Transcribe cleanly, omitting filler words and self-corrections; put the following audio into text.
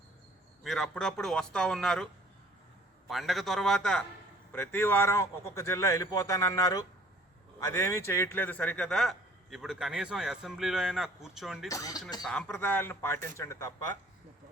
మీరు అప్పుడప్పుడు వస్తూ ఉన్నారు. పండగ తర్వాత ప్రతి వారం ఒక్కొక్క జిల్లా వెళ్ళిపోతానన్నారు, అదేమీ చేయట్లేదు సరికదా. ఇప్పుడు కనీసం అసెంబ్లీలో అయినా కూర్చోండి, కూర్చుని సాంప్రదాయాలను పాటించండి తప్ప.